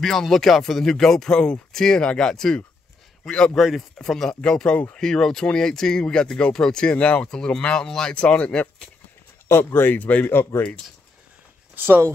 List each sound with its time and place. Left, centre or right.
0.0 s speech: centre
3.5 s speech: centre
9.5 s speech: left
10.0 s speech: left
10.5 s speech: left
11.7 s speech: right